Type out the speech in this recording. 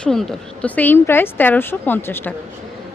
সুন্দর। তো same price 1350 টাকা।